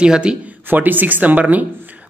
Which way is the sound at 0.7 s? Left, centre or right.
Right.